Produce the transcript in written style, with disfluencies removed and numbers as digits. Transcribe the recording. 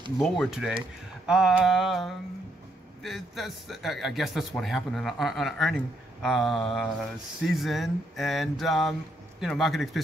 Lower today. I guess that's what happened on earning season, and market expectations.